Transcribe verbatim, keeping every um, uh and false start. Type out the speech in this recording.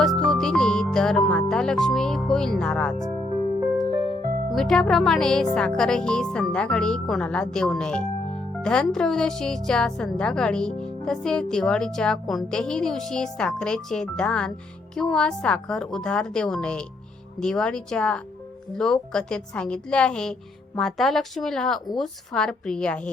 वस्तू दिली तर माता लक्ष्मी होईल नाराज. मिठाप्रमाणे साखरही संध्याकाळी कोणाला देऊ नये. धनत्रयोदशीच्या संध्याकाळी तसेच दिवाळीच्या कोणत्याही दिवशी साखरेचे दान किंवा साखर उधार देऊ नये. दिवाळीच्या लोककथेत सांगितले आहे, माता लक्ष्मीला ऊस फार प्रिय आहे.